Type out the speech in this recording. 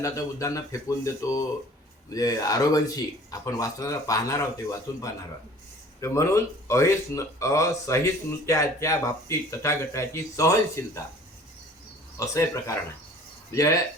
तर बुद्धांना फेकून देतो, म्हणजे आरोगन्सी आपण वाचणारा पाहणार आहोत, ते वाचून पाहणार आहोत. तर म्हणून असहिष्णुत्याच्या बाबतीत तथागताची सहनशीलता असं हे प्रकरण आहे. म्हणजे.